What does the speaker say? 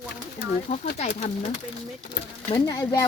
โอ้โหเขาเข้าใจทำเนอะ เป็นเม็ดเดียวนะ เหมือนไอ้แวว